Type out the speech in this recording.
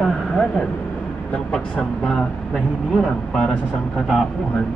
Tahanan ng pagsamba na hinirang para sa sangkatauhan.